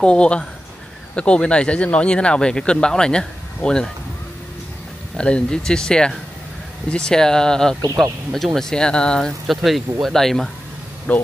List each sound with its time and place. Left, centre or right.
0.0 s speech: centre
5.1 s speech: centre
9.5 s speech: centre
11.1 s speech: centre